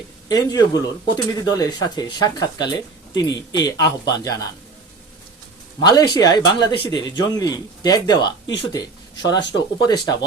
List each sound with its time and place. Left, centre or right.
0.3 s speech: centre
5.8 s speech: centre